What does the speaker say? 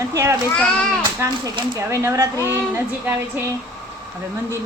નથી આવ્યા બેસવા, મમ્મીને કામ છે, કેમ કે હવે નવરાત્રી નજીક આવે છે. હવે મંદિર.